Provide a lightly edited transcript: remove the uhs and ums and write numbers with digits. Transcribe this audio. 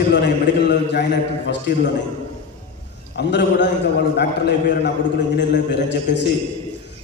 ఇయర్లోనే మెడికల్లో join అయిన first ఇయర్లోనే అందరూ కూడా ఇంకా వాళ్ళు డాక్టర్లు అయిపోయారు, నా కొడుకులు ఇంజనీర్లు అయిపోయారు అని చెప్పేసి.